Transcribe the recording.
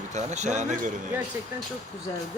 Bir tane şahane görünüyor. Gerçekten çok güzeldi.